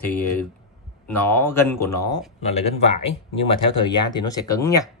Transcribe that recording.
Thì nó gân của nó là gân vải, nhưng mà theo thời gian thì nó sẽ cứng nha.